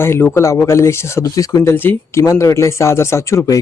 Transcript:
आहे लोकल आवक आलेली 137 क्विंटलची. किमान दर भेटले 6700 रुपये.